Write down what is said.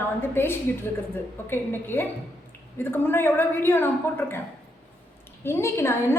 நான் வந்து பேசிக்கிட்டு இருக்கிறது. ஓகே, இன்றைக்கி இதுக்கு முன்னே எவ்வளோ வீடியோ நான் போட்டிருக்கேன். இன்றைக்கி நான் என்ன